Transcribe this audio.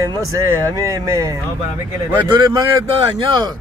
No sé, a mí me... No, para mí que le Pues tú eres man está dañado.